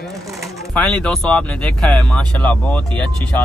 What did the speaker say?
Finally दोस्तों आपने देखा है माशाल्लाह बहुत ही अच्छी शादी।